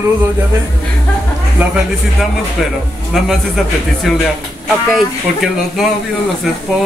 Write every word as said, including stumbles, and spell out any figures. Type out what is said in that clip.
Saludo, ya ve. La felicitamos, pero nada más esa petición le hago. Ok. Porque los novios, los esposos.